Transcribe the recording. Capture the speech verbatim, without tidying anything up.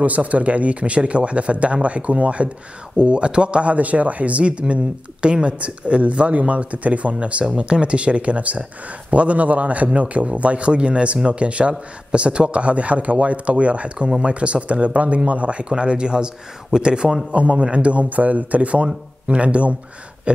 وال software قاعد يجيك من شركة واحدة، فالدعم راح يكون واحد. واتوقع هذا الشيء راح يزيد من قيمة ال value مالت التليفون نفسه ومن قيمة الشركة نفسها. بغض النظر أنا أحب نوكيا وضايق خلقي ان اسم نوكيا انشال، بس أتوقع هذه حركة وايد قوية راح تكون من مايكروسوفت، ان ال branding مالها راح يكون على الجهاز، والتليفون هم من عندهم، فالتليفون من عندهم.